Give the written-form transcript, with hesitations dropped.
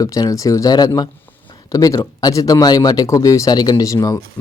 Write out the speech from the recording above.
Channel Shiv જાહેરાતમાં. તો મિત્રો, આજે તમારી માટે ખૂબ એવી સારી કન્ડિશનમાં.